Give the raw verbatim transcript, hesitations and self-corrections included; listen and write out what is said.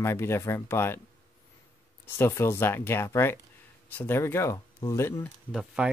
Might be different, but still fills that gap, right? So there we go. Litten the Fire.